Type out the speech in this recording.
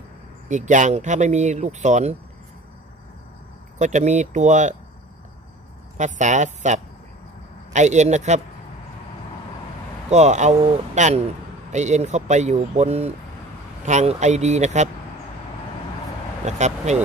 อีกอย่างถ้าไม่มีลูกศร ก็จะมีตัวภาษาศัพท์ IN นะครับ ก็เอาด้าน IN เข้าไปอยู่บนทาง ID นะครับ ให้